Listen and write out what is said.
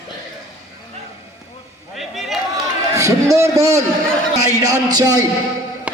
সুন্দর বল, রান চাই।